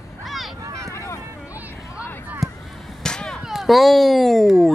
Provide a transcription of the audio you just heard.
Oh.